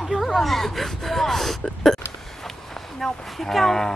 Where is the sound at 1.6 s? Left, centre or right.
Centre.